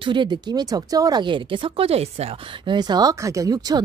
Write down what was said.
둘의 느낌이 적절하게 이렇게 섞어져 있어요. 그래서 가격 6,000원.